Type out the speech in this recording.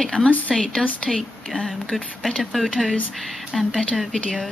I must say it does take better photos and better videos.